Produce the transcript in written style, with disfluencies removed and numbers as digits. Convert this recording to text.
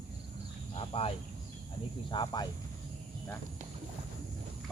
ช้าไป อันนี้คือช้าไป นะ